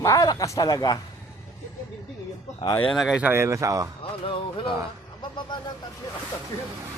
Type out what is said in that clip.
Malakas talaga. Ayan na guys, ayan na sa oh. Hello, hello. Ang bababa ng tatlo.